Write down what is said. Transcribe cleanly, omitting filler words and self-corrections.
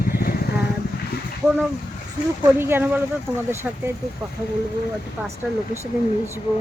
কোনো শুধু করি কেন বলো তো, তোমাদের সাথে একটু কথা বলবো, একটু পাঁচটা লোকের সাথে মিশবো।